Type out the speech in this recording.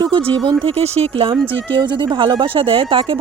জীবন থেকে শিখলাম যে কেউ যদি ভালোবাসা দেয় তাকে।